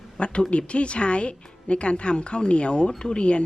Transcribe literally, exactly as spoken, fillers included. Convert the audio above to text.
วัตถุดิบที่ใช้ในการทำข้าวเหนียวทุเรียน